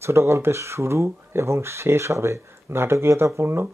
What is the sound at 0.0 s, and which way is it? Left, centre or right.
Speech, right.